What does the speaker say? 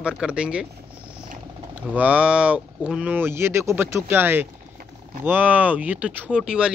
कर देंगे। वाह, ओह नो, ये देखो बच्चों क्या है। वाह, ये तो छोटी वाली।